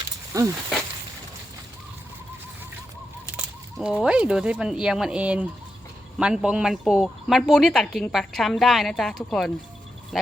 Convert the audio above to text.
โอ้ยดูที่มันเอียงมันเอ็น มันปงมันปู มันปูนี่ตัดกิ่งปักชำได้นะจ๊ะทุกคน